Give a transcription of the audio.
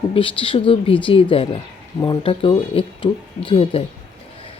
বৃষ্টি শুধু ভিজিয়ে দেয় না, মনটাকেও একটু ধুয়ে দেয়।